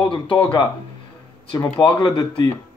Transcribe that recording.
Povodom toga ćemo pogledati.